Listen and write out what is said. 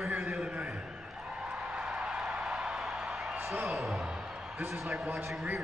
Here the other night. So, this is like watching reruns.